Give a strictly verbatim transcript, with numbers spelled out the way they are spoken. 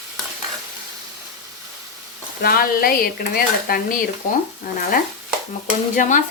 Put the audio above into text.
இறாலில் ஏற்கனவே அதில் தண்ணி இருக்கும், அதனால் நம்ம கொஞ்சமாக.